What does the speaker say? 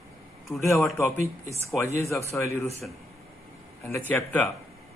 Today our topic is causes of soil erosion and the chapter.